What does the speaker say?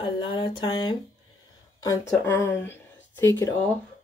a lot of time and to take it off.